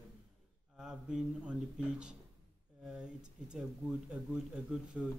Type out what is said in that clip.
I've been on the pitch. It's a good field.